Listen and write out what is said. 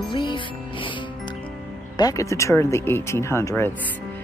Believe back at the turn of the 1800s,